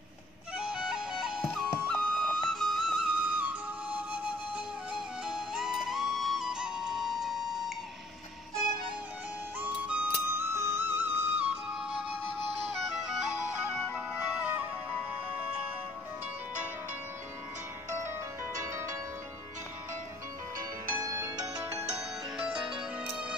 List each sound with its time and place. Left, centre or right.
0.6 s music: centre
1.6 s music: centre
3.1 s flute: centre
4.9 s music: centre
9.6 s music: centre
10.2 s music: right
13.9 s music: centre
18.0 s music: right
20.5 s music: right
22.4 s music: centre